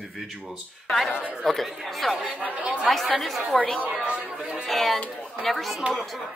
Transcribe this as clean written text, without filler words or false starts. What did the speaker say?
Individuals. Okay. So, my son is 40 and never smoked.